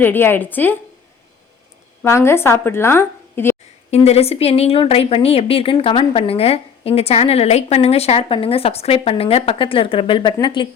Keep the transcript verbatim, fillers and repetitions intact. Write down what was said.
Ready ஆயிடுச்சு. வாங்க சாப்பிடலாம். இது இந்த ரெசிபியை நீங்களும் ட்ரை பண்ணி எப்படி இருக்குன்னு கமெண்ட் பண்ணுங்கள். எங்கள் சேனலை லைக் பண்ணுங்கள், ஷேர் பண்ணுங்கள், சப்ஸ்கிரைப் பண்ணுங்கள். பக்கத்தில் இருக்கிற பெல் பட்டனை கிளிக்.